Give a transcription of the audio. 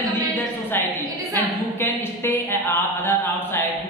Leave that society and you can stay other outside.